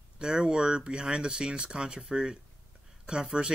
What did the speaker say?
There were behind-the-scenes conversations.